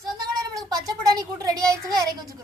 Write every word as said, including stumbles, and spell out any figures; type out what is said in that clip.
சொந்தங்களே, நம்மளுக்கு பச்சை பட்டாணி கூட்டு ரெடி ஆயிடுச்சுங்க. இறக்கி வச்சுக்கிறோம்.